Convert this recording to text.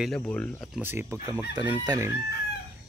Available at masipag ka magtanim-tanim.